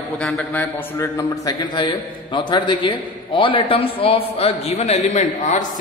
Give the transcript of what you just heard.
आपको ध्यान रखना है, postulate number second था ये। Now third देखिए, all atoms of a given element are